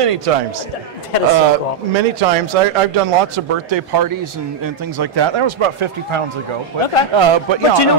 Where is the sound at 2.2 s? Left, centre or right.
Right.